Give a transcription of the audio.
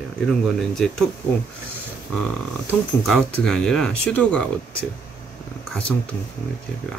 이런 거는 이제 통풍 gout가 아니라 pseudogout, 가성 통풍 이렇게.